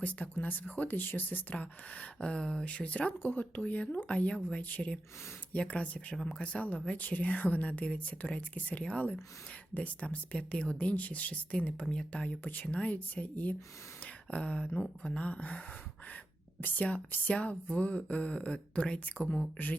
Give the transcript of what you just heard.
Ось так у нас виходить, що сестра щось зранку готує, ну, а я ввечері. Якраз я вже вам казала, ввечері вона дивиться турецькі серіали, десь там з 5 годин чи з 6, не пам'ятаю, починаються, і ну, вона вся в турецькому житті.